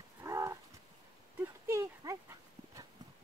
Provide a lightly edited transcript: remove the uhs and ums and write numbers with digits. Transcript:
Dygtig. Hej.